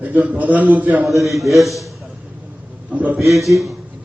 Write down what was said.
একজন প্রধানমন্ত্রী আমাদের এই দেশ আমরা পেয়েছি।